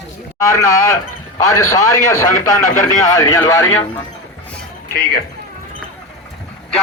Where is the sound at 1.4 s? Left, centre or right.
Centre.